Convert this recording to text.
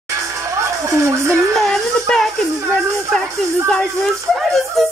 The man in the back and his red in fact and his eyes were as red as the